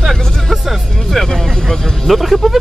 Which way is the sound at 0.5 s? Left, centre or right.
Centre.